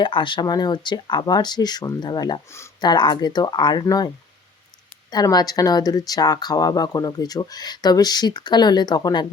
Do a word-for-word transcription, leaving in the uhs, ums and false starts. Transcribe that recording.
আসা মানে হচ্ছে আবার সেই সন্ধ্যাবেলা, তার আগে তো আর নয়। তার মাঝখানে হয়তো একটু চা খাওয়া বা কোনো কিছু। তবে শীতকাল হলে তখন এক।